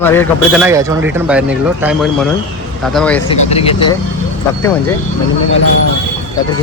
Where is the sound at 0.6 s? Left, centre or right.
Centre.